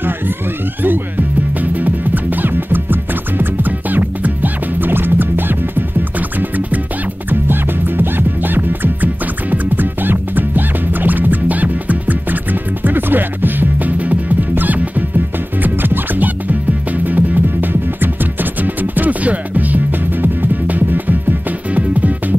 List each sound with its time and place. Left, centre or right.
1.6 s music: right